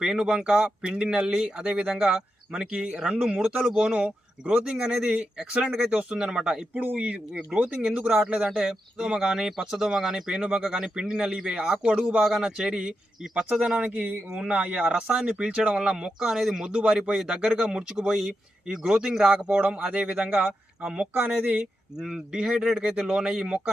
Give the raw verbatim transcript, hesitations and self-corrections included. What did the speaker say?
పేనుబంక, పిండి నల్లి, అదేవిధంగా మనకి రెండు ముడతలు బోను గ్రోతింగ్ అనేది ఎక్సలెంట్గా అయితే వస్తుందన్నమాట. ఇప్పుడు ఈ గ్రోతింగ్ ఎందుకు రావట్లేదు అంటే దోమ కానీ, పచ్చదోమ కానీ, పేనుబంక కానీ, పిండి నల్లి ఇవి ఆకు అడుగు బాగాన చేరి ఈ పచ్చదనానికి ఉన్న ఈ రసాన్ని పీల్చడం వల్ల మొక్క అనేది మొద్దు బారిపోయి దగ్గరగా ముడుచుకుపోయి ఈ గ్రోతింగ్ రాకపోవడం, అదేవిధంగా ఆ మొక్క అనేది డిహైడ్రేట్కి అయితే లోనయ్యి మొక్క.